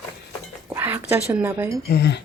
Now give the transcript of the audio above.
꽉 짜셨나봐요. 예.